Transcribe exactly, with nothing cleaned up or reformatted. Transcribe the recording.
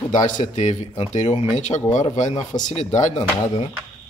Dificuldade que você teve anteriormente, agora vai na facilidade danada, né?